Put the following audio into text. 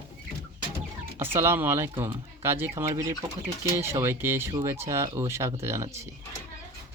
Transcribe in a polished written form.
আসসালামু আলাইকুম, কাজী খামার বিডির পক্ষ থেকে সবাইকে শুভেচ্ছা ও স্বাগত জানাচ্ছি।